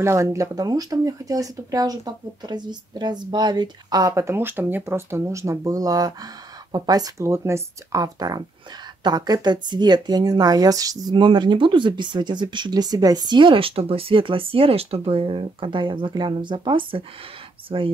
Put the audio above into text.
Не для потому, что мне хотелось эту пряжу так вот разбавить, а потому что мне просто нужно было попасть в плотность автора. Так, этот цвет, я не знаю, я номер не буду записывать, я запишу для себя серый, чтобы светло-серый, чтобы, когда я загляну в запасы свои.